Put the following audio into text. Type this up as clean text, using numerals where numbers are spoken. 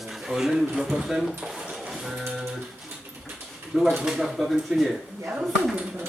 ONN-u z Lotosem była zgodna z prawem czy nie. Ja rozumiem to.